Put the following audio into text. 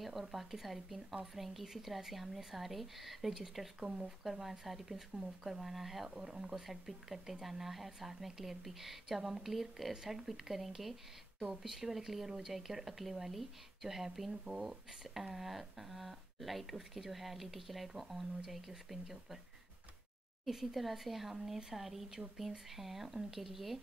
और बाकी सारी पिन ऑफ रहेंगी। इसी तरह से हमने सारे रजिस्टर्स को मूव करवाना, सारी पिन्स को मूव करवाना है और उनको सेट बिट करते जाना है, साथ में क्लियर भी। जब हम clear set bit करेंगे तो पिछली वाली क्लियर हो जाएगी और अगले वाली जो है पिन वो लाइट उसकी जो है एलईडी की लाइट वो ऑन हो जाएगी उस पिन के ऊपर। इसी तरह से हमने सारी जो पिन्स हैं उनके लिए।